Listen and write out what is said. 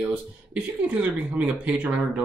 If you can consider becoming a Patreon member and